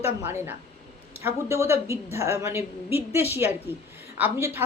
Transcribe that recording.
মানে না, ঠাকুর দেবতা বিদ্যা মানে বিদ্বেষী আর কি। আপনি যে।